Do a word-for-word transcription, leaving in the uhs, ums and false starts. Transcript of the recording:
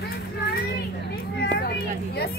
Yes.